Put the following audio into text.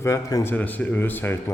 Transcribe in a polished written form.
Və pəncərəsi öz həyətinə.